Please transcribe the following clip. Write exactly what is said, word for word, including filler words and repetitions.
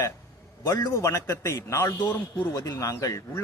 வள்ளுவ வணக்கத்தை நாள்தோறும் கூறுவதில் நாங்கள் உள்ள.